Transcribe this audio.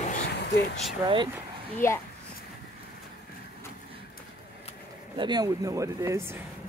Ditch, right? Yeah. Levian would know what it is.